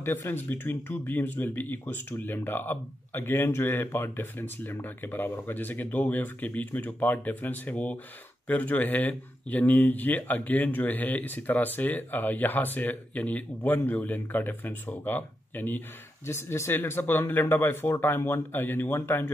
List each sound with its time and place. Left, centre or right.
0.0 s speech: left